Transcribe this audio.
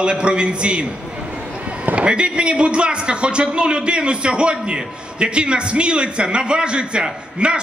Але провінційна. Найдіть мені, будь ласка, хоч одну людину сьогодні, який насмілиться, наважиться.